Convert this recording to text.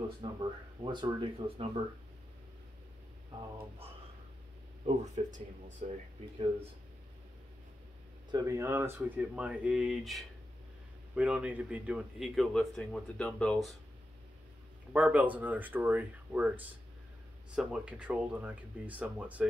Number. What's a ridiculous number? Over 15, we'll say, because to be honest with you, at my age, we don't need to be doing ego lifting with the dumbbells. Barbell's another story where it's somewhat controlled and I can be somewhat safe.